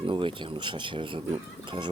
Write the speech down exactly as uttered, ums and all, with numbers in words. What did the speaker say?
Ну, витягну ще через одну теж.